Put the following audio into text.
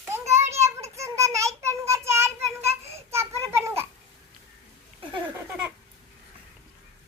எங்க வீடியோ பிடிச்சிருந்தா லைக் பண்ணுங்க, ஷேர் பண்ணுங்க, சப்ஸ்கிரைப் பண்ணுங்க.